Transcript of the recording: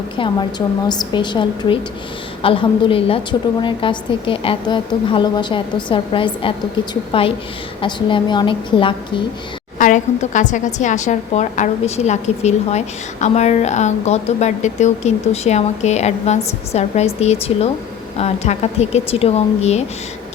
আমার জন্য special treat. আলহামদুলিল্লাহ, ছোটো বোনের কাছ থেকে এত এত ভালোবাসা, এত সারপ্রাইজ, এত কিছু পাই, আসলে আমি অনেক লাকি। আর এখন তো কাছাকাছি আসার পর আরও বেশি লাকি ফিল হয়। আমার গত বার্থডেতেও কিন্তু সে আমাকে অ্যাডভান্স সারপ্রাইজ দিয়েছিল ঢাকা থেকে চিটাগং গিয়ে।